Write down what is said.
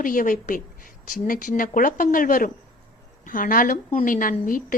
புரிய வைப்பேன். சின்ன சின்ன குழப்பங்கள் வரும். ஆனாலும் உன்னை நான் மீட்டு